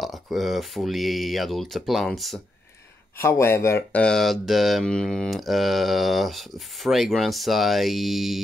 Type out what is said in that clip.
fully adult plants. However, the fragrance I